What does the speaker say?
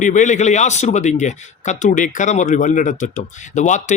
வேலைகளை ஆசீர்வதிங்க. கர்த்தருடைய கரம் அவர்களை வழிநடத்தட்டும். இந்த வார்த்தை.